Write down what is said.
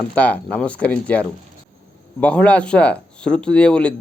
అంతా నమస్కరించారు. బహుళాశ్వ శృతుదేవులిద్దరూ.